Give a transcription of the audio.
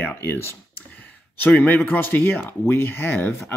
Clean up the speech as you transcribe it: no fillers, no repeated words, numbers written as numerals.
Out is. So we move across to here. We have a